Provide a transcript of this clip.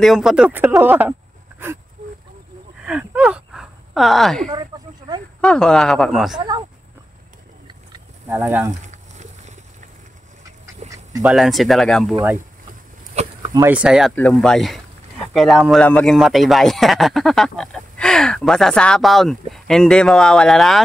Yung patutulawan. Ay. Oh, mga kapaknos. Talagang balanse talaga ang buhay. May saya at lumbay. Kailangan mo lang maging matibay. Basta sa hapon, hindi mawawala ng